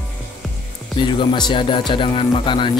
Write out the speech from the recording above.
Ini juga masih ada cadangan makanannya.